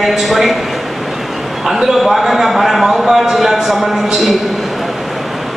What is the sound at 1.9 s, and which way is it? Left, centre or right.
A man's voice, centre.